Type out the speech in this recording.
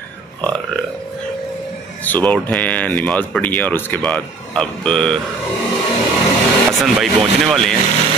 और सुबह उठे हैं, नमाज़ पढ़ी है और उसके बाद अब हसन भाई पहुंचने वाले हैं।